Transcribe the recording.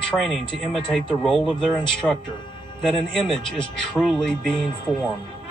Training to imitate the role of their instructor, that an image is truly being formed.